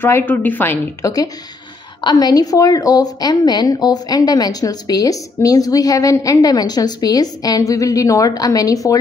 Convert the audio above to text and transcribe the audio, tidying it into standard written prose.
Try to define it. Okay, a manifold of Mn of n-dimensional space means we have an n-dimensional space and we will denote a manifold.